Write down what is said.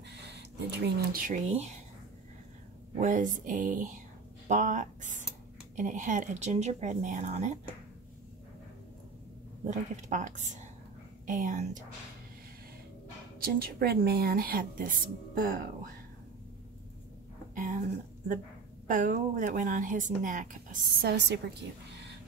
The Dreaming Tree was a box, and it had a gingerbread man on it. Little gift box. And gingerbread man had this bow, and the bow that went on his neck was so super cute.